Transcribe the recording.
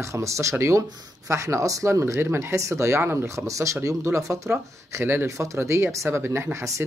15 يوم، فإحنا أصلا من غير ما نحس ضيعنا من ال 15 يوم دول فترة خلال الفترة دي، بسبب ان إحنا حسينا.